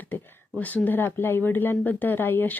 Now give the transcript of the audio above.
वसुंधरा आपल्या आईवडिलांबद्दल आई.